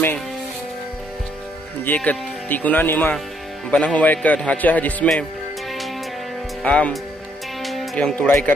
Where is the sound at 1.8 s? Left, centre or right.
Left.